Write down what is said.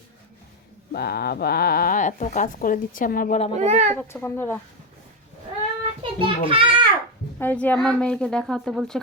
বাবা, এত কাজ করে দিচ্ছে আমার বর আমাকে, দেখতে পাচ্ছ বন্ধুরা? এই যে আমার মেয়েকে দেখাতে বলছে।